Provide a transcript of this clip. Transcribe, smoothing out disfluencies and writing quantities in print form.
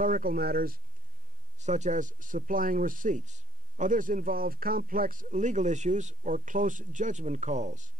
Clerical matters such as supplying receipts. Others involve complex legal issues or close judgment calls.